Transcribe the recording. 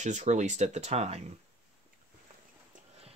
Released at the time.